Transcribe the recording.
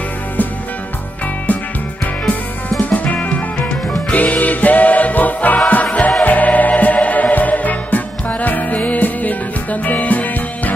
O que devo fazer para ser feliz também?